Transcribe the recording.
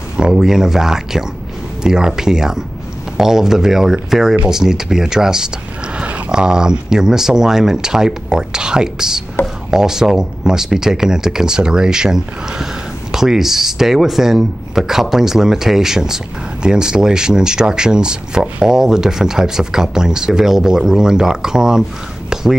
Are we in a vacuum? The RPM. All of the variables need to be addressed. Your misalignment type or types also must be taken into consideration. Please stay within the couplings limitations. The installation instructions for all the different types of couplings available at Ruhlin.com. Please.